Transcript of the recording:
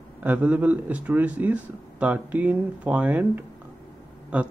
Available storage is 13.